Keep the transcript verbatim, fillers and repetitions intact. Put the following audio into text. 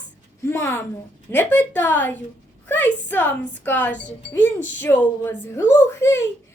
Мамо, не питаю, хай сам скаже, він що у вас глухий?